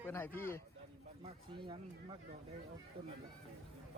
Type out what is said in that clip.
เพิ่นให้พี่ มักสีหยังมักดอกใดเอาต้นนั้นล่ะ